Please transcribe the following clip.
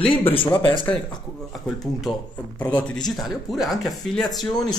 Libri sulla pesca, a quel punto prodotti digitali, oppure anche affiliazioni.